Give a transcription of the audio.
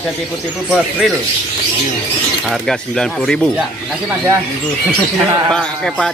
Ada tipu-tipu bos, real. Harga 90.000. Ya, makasih Mas ya. Pak, oke Pak.